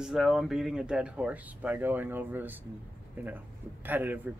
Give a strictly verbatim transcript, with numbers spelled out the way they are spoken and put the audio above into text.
As though I'm beating a dead horse by going over this, you know, repetitive, repetitive.